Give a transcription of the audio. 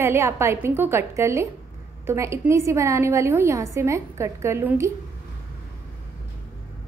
पहले आप पाइपिंग को कट कर लें। तो मैं इतनी सी बनाने वाली हूँ, यहाँ से मैं कट कर लूँगी।